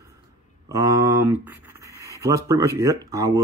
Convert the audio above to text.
So that's pretty much it.